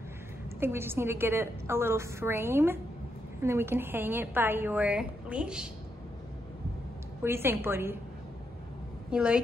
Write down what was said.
I think we just need to get it a little frame and then we can hang it by your leash. What do you think, buddy? You like